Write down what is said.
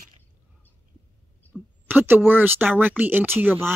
Put the words directly into your